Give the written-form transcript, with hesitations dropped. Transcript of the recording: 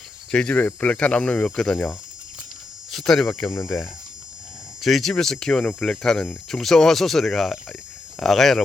저희 집에 블랙탄 암놈이 없거든요. 수탄이밖에 없는데 저희 집에서 키우는 블랙탄은 중성화 수술해가 아가야를.